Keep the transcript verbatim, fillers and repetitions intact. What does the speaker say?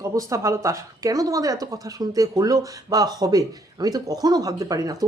অবস্থা ভালো, তা কেন তোমাদের এত কথা শুনতে হলো বা হবে? আমি তো কখনো ভাবতে পারি না।